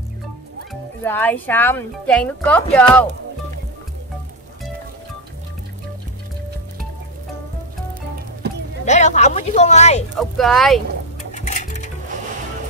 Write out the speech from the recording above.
Rồi xong, chan nước cốt vô. Để đậu phộng của chị Phương ơi. Ok.